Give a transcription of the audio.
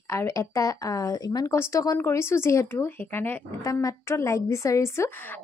আৰু এটা ইমান কষ্টকণ কৰিছোঁ যিহেতু, সেইকাৰণে এটা মাত্ৰ লাইক বিচাৰিছোঁ।